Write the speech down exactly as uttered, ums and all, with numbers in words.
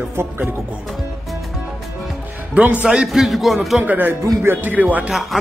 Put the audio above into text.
Fof kadi ko gonga. Donc sa yi piiji goo no toon kadi, hay Dumbuya tigre wata.